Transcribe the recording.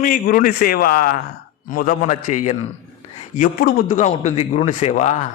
మీ గురుని సేవ ముదమున చెయ్యన్. ఎప్పుడు ముద్దుగా ఉంటుంది గురుని సేవ?